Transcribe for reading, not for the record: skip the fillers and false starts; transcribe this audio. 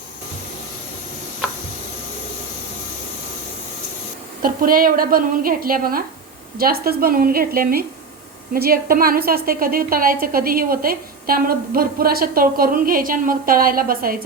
तर पुऱ्या एवढ्या बनवून घेतल्या बघा, जास्तच बनवून घेतल्या मी. म्हणजे एकटं माणूस असते, कधी तळायचं कधीही होतंय, त्यामुळं भरपूर अशा तळ करून घ्यायच्या आणि मग तळायला बसायचं.